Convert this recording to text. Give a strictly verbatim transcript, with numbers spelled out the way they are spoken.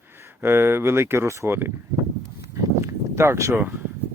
е, великі розходи. Так що.